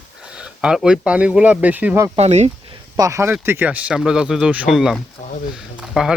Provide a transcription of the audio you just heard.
আর ওই পানিগুলা বেশিরভাগ পানি পাহাড়ের থেকে আসছে, আমরা যতদূর শুনলাম পাহাড়।